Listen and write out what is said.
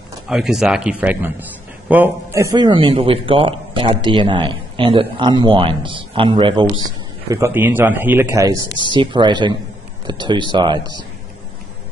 Okazaki fragments. Well, if we remember, we've got our DNA and it unwinds, unravels. We've got the enzyme helicase separating the two sides.